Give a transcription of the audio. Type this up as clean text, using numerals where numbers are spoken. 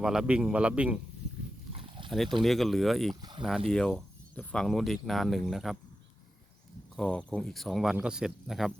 วันละบิ้งวันละบิ้ง อันนี้ตรงนี้ก็เหลืออีกนาเดียวแต่ฝั่งนู้นอีกนาหนึ่งนะครับ ก็คงอีก2 วันก็เสร็จนะครับ